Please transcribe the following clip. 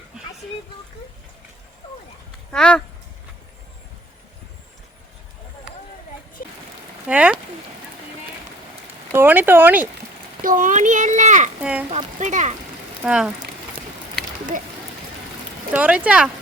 ആ ഏ തോണി തോണി. തോണിയല്ല, പപ്പട. ആ, ചോറിച്ചാ?